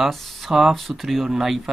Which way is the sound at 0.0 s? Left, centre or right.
Centre.